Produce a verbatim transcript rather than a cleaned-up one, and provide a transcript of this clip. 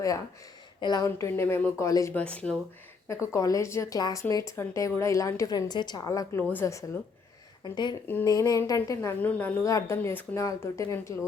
ఎలా ఉంటుండే మేము కాలేజ్ బస్లో. నాకు కాలేజ్ క్లాస్మేట్స్ కంటే కూడా ఇలాంటి ఫ్రెండ్సే చాలా క్లోజ్ అసలు. అంటే నేనేంటంటే నన్ను నన్నుగా అర్థం చేసుకునే వాళ్ళతోటే నేను క్లోజ్.